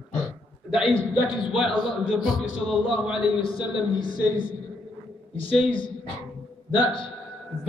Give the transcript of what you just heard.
That is why Allah, the Prophet sallallahu alayhi wasallam, he says that.